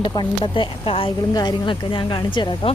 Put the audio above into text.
പണ്ടത്തെ കായകളും കാര്യങ്ങളൊക്കെ ഞാൻ കാണിച്ചു തരാം കേട്ടോ.